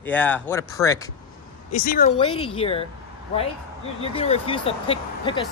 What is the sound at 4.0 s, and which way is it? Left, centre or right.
Speech, centre.